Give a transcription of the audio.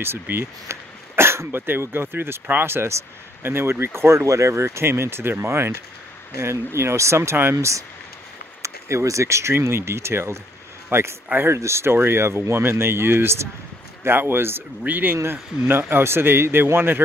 Would be. But they would go through this process and they would record whatever came into their mind. And, you know, sometimes it was extremely detailed. Like, I heard the story of a woman they used that was reading. So they wanted her